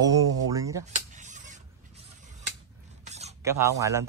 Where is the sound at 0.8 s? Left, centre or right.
Right.